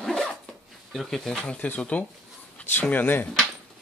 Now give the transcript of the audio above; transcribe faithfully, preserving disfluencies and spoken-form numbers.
이렇게 된 상태에서도 측면에.